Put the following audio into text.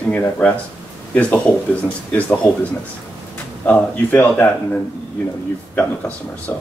It at rest is the whole business. You fail at that, and then you've got no customers. So.